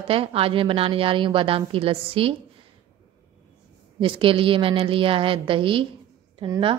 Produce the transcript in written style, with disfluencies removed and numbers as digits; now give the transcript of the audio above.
है। आज मैं बनाने जा रही हूँ बादाम की लस्सी, जिसके लिए मैंने लिया है दही ठंडा।